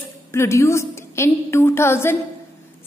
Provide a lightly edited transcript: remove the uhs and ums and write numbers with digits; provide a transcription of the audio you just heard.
Produced in 2000.